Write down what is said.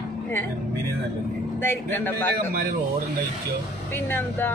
ഇതായിരിക്കണ്ട. Road ഉണ്ടായിക്കോ? പിന്നെന്താ?